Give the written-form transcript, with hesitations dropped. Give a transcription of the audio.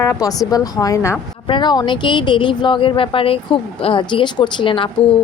Possible হয় না। আপনারা অনেকেই ডেইলি ভ্লগের ব্যাপারে খুব জিজ্ঞেস করছিলেন, আপু।